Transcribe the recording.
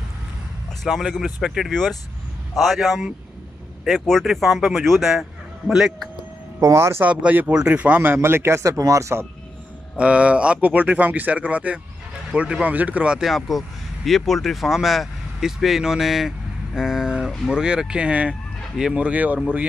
अस्सलाम वालेकुम respected viewers, आज हम एक पोल्ट्री फार्म पर मौजूद हैं। मलिक पंवार साहब का ये पोल्ट्री फार्म है, मलिक कैसर पंवार साहब। आपको पोल्ट्री फार्म की सैर करवाते हैं, poultry farm visit करवाते हैं आपको। ये पोल्ट्री फार्म है, इस पे इन्होंने मुर्गे रखे हैं, ये मुर्गे और मुर्गियाँ।